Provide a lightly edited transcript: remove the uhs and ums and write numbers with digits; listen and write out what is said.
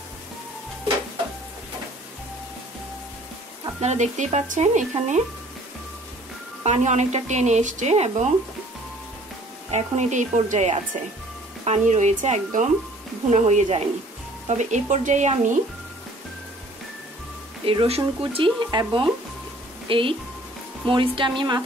আপনারা দেখতেই পাচ্ছেন এখানে পানি অনেকটা টেনে এসছে এবং এখন এটা এই পর্যায়ে আছে, পানি রয়েছে, একদম ভুনা হয়ে যায়নি। তবে এই পর্যায়ে আমি এই রসুন কুচি এবং এই মরিচটা আমি